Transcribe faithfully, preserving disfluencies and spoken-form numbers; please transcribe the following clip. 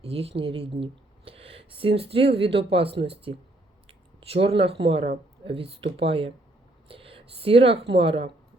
Їхні рідні. Сім стріл від опасності. Чорна хмара відступає. Сіра хмара.